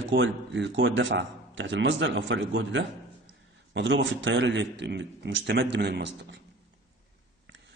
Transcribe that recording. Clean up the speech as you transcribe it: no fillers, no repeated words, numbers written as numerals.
القوة الدافعة بتاعت المصدر أو فرق الجهد ده مضروبة في التيار اللي مستمد من المصدر.